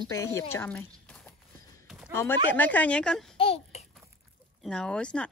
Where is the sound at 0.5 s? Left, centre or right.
Centre.